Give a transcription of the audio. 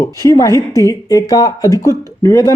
ही माहिती एका अधिकृत निवेदन.